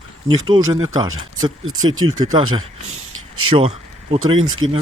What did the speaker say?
Ніхто вже не каже. Це тільки каже, що український